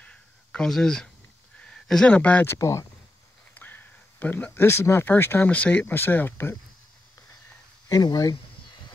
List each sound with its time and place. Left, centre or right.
0.0 s a sound: centre
0.7 s speech: centre
2.0 s speech: left
2.4 s speech: left
3.5 s a sound: left
5.0 s speech: left
5.5 s speech: left
7.9 s speech: left